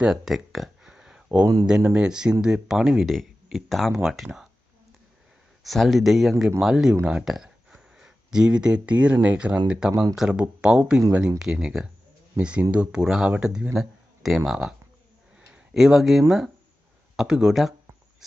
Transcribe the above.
එක්ක ඔවුන් දෙන මේ සින්දුවේ පණිවිඩය ඉතාම වටිනවා. සල්ලි දෙයියන්ගේ මල්ලි වුණාට ජීවිතේ තීරණය කරන්නේ තමන් කරපු පව්පින් වලින් කියන එක මේ සින්දුව පුරාවට දිවෙන තේමාවක්. ඒ වගේම අපි ගොඩක්.